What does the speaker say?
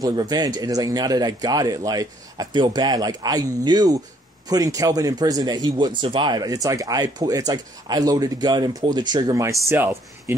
Revenge. And it's like, now that I got it, like, I feel bad. Like, I knew putting Kelvin in prison that he wouldn't survive. It's like I loaded the gun and pulled the trigger myself.